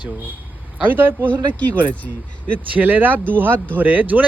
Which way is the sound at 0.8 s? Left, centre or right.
Right.